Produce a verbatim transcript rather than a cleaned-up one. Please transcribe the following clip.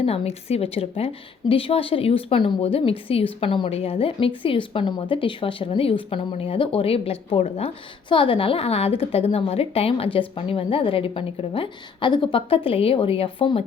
நான் மிக்ஸி வச்சுருப்பேன். Dishwasher use பண்ணும்போது மிக்ஸி யூஸ் பண்ண முடியாது. மிக்ஸி யூஸ் பண்ணும்போது டிஷ்வாஷர் வந்து யூஸ் பண்ண முடியாது. ஒரே பிளக் போர்டு தான். ஸோ அதனால் நான் அதுக்கு தகுந்த மாதிரி டைம் அட்ஜஸ்ட் பண்ணி வந்து அதை ரெடி பண்ணிக்கிடுவேன். அதுக்கு பக்கத்துலேயே ஒரு எஃப்எம்.